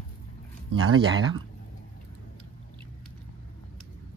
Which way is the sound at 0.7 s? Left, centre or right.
Right.